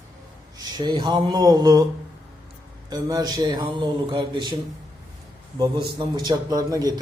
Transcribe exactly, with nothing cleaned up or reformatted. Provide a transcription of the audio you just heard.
Şeyhanlıoğlu Ömer Şeyhanlıoğlu kardeşim babasının bıçaklarını getirdi.